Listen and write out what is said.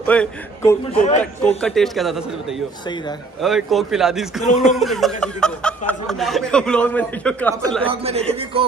ओए कोक का टेस्ट कैसा था सच बताइए। सही था। ओए कोक पिला दी इसको। व्लॉग में देखियो कहां से लाए। व्लॉग में देखियो।